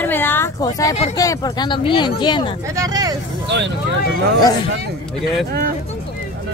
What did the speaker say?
Me da asco, ¿sabe por qué? Porque ando bien llena. ¿Qué es?